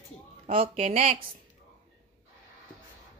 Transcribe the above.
Okay, next.